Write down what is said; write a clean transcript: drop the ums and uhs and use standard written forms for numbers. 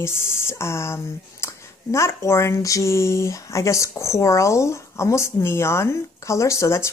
Not orangey, I guess coral, almost neon color. So that's